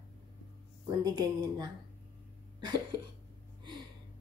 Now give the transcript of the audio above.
Kundi ganyan lang.